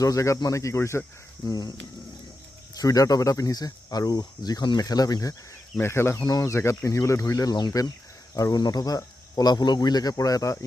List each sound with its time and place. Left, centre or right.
0.0 s speech: left
1.5 s speech: left
2.7 s speech: left
5.8 s speech: left
6.2 s speech: left
6.5 s speech: left